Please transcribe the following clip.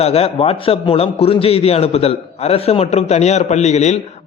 WhatsApp மூலம் குறுஞ்செய்தி அனுப்புதல். அரசு மற்றும் தனியார் பள்ளிகளில்.